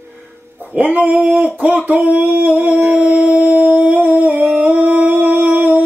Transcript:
このこと。